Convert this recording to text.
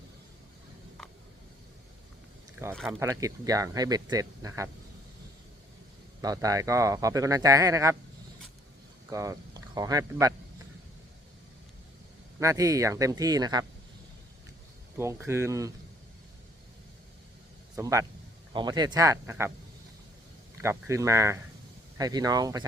ก็ทำภารกิจทุกอย่างให้เบ็ดเสร็จนะครับ เราตายก็ขอเป็นกำลังใจให้นะครับ ก็ขอให้ปฏิบัติ หน้าที่อย่างเต็มที่นะครับ ทวงคืน สมบัติของประเทศชาตินะครับ กลับคืนมาให้พี่น้องประชา